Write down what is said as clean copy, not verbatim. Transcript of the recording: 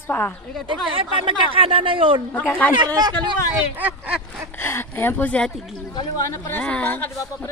Pa. Eh, pa magkakana na yun. Magkakana. Parehas kaliwa eh. Ayan po si Ate Ging. Kaliwa na parehas pa, kaliwa pa.